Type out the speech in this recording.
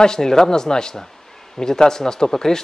Или равнозначно медитация на стопы Кришны.